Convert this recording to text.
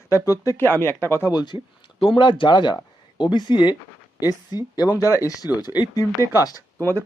তাই প্রত্যেককে আমি একটা কথা বলছি, তোমরা যারা যারা OBC A, SC এবং যারা এসটি রয়েছে, এই তিনটে কাস্ট তোমাদের।